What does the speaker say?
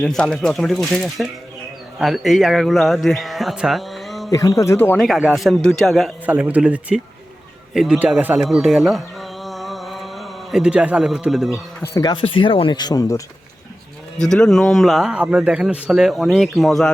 চালের উপর অটোমেটিক উঠে গেছে। আর এই আগাগুলো যে, আচ্ছা এখানকার যেহেতু অনেক আগা আছে, আমি দুইটা আগা চালের উপর তুলে দিচ্ছি। এই দুইটা আগা চালের উপর উঠে গেল, এই দুইটা চালের উপর তুলে দেবো। আচ্ছা, গাছের চেহারা অনেক সুন্দর, যদি নোমলা আপনার দেখানোর ফলে অনেক মজা।